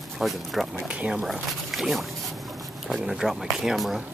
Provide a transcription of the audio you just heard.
Probably gonna drop my camera. Damn. Probably gonna drop my camera.